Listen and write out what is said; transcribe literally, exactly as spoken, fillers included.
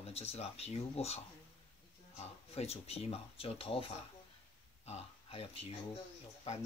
我们就知道皮肤不好啊，肺主皮毛，就头发啊，还有皮肤有斑。